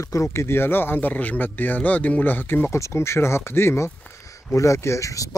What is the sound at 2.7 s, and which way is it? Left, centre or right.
Speech, left.